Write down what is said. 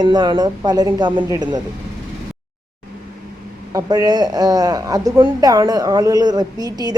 എന്നാണ് പലരും കമന്റ് ഇടുന്നത്. അപ്പോൾ അതുകൊണ്ടാണ് ആളുകൾ റിപ്പീറ്റ് ചെയ്ത്.